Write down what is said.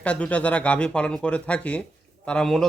একটা দুটা যারা গাভী পালন করে থাকি তারা মূলত।